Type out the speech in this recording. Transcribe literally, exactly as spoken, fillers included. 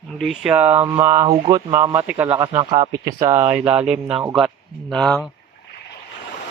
Hindi siya mahugot, mga kamatik. Ang lakas ng kapit niya sa ilalim ng ugat ng.